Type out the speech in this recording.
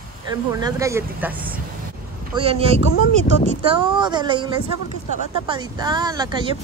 A lo mejor unas galletitas. Oigan, y hay como mi totito de la iglesia porque estaba tapadita la calle.